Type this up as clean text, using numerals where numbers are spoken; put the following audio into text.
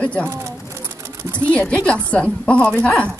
Vet jag. Tredje glassen, vad har vi här?